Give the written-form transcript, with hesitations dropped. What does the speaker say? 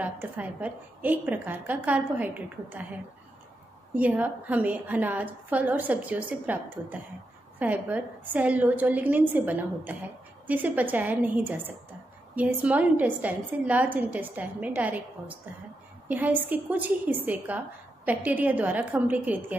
प्राप्त फाइबर एक प्रकार का कार्बोहाइड्रेट होता है। यह हमें अनाज, फल और सब्जियों से प्राप्त होता है। फाइबर सेलुलोज और लिग्निन से बना होता है, जिसे पचाया नहीं जा सकता। यह स्मॉल इंटेस्टाइन से लार्ज इंटेस्टाइन में डायरेक्ट पहुंचता है। यहाँ इसके कुछ ही हिस्से का बैक्टीरिया द्वारा खमीरीकृत किया।